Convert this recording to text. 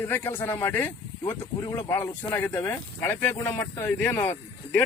ಇದೇ ಕೆಲಸನ ಮಾಡಿ ಇವತ್ತು ಕುರಿಗಳು ಬಹಳ ಲುಕ್ಸಾನಾಗಿದ್ದಾವೆ. ಕಳಪೆ ಗುಣಮಟ್ಟ ಇದೇನು ಡೇಟ್.